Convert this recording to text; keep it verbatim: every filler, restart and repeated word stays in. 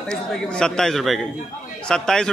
सत्ताईस रुपए की, सत्ताईस।